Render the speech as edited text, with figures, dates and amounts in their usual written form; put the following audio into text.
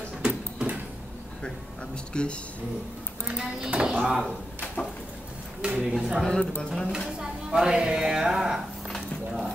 Oke, habis guys. Mana nih? Bang. Sana depan sana. Korea.